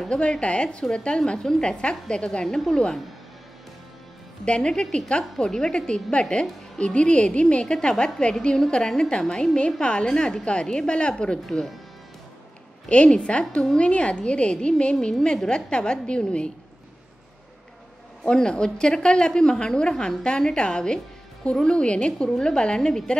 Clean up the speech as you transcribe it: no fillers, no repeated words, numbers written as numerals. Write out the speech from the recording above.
වර්ගවලට අයත් සුරතල් මසුන් රැසක් දැක ගන්න පුළුවන්. දැනට ටිකක් පොඩිවට තිබ්බට ඉදිරියේදී මේක තවත් වැඩි දියුණු කරන්න තමයි මේ පාලන අධිකාරියේ බලාපොරොත්තුව. ඒ නිසා තුන්වෙනි අදියරේදී මේ මින් මැදුරත් තවත් දියුණු වෙයි. ඔන්න ඔච්චර කල් අපි මහනුවර හන්තානට ආවේ කුරුළු උයනේ කුරුල්ලෝ බලන්න විතරයි.